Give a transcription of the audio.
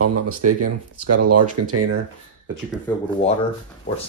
I'm not mistaken. It's got a large container that you can fill with water or